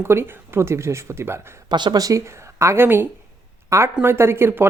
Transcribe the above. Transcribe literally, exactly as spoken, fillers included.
করি প্রতি বৃহস্পতিবার। পাশাপাশি আগামী আট নয় তারিখের পর।